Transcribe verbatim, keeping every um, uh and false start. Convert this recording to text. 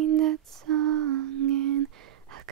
That song and I.